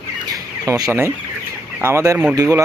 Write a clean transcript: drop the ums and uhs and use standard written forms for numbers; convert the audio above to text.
সমস্যা নেই। আমাদের মুরগিগুলো।